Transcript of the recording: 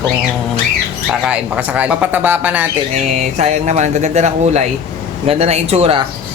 Kung kakain, baka sakali. Papataba pa natin, eh, sayang naman, ang gaganda ng kulay, ganda ng itsura.